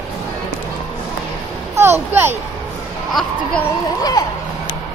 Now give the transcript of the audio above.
Oh great, I have to go over here.